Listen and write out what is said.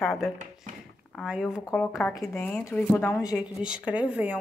Aí eu vou colocar aqui dentro e vou dar um jeito de escrever em